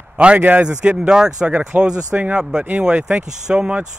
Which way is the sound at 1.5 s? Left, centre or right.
Right.